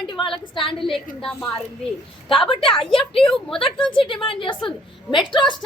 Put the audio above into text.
వాళ్ళకి స్టాండ్ లేకుండా మారింది. కాబట్టి ఐఎఫ్టియు మొదటి నుంచి డిమాండ్ చేస్తుంది, మెట్రో.